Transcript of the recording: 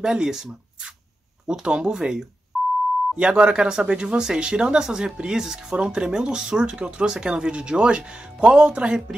Belíssima. O tombo veio. E agora eu quero saber de vocês, tirando essas reprises, que foram um tremendo surto que eu trouxe aqui no vídeo de hoje, qual outra reprise